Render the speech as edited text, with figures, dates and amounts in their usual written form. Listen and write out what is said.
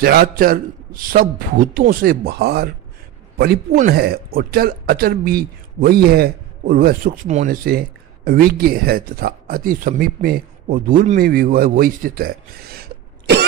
चराचर सब भूतों से बाहर परिपूर्ण है और चर अचर भी वही है और वह सूक्ष्म होने से अविज्ञ है तथा अति समीप में और दूर में भी वह वही स्थित है।